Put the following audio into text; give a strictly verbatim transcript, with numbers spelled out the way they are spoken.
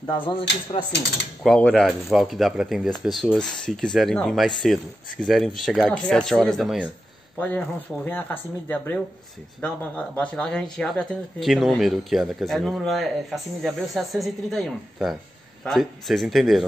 Das onze às quinze para cinco. Qual horário, Val, que dá para atender as pessoas se quiserem Não. vir mais cedo? Se quiserem chegar aqui Não, chegar cedo, sete horas da manhã. Pode, vamos supor, vem a Casimiro de Abreu, Sim. dá uma bate lá que a gente abre e atende o cliente também. Que número que é da Casimiro? É o número é, é Casimiro de Abreu setecentos e trinta e um. Tá. Tá? Vocês entenderam?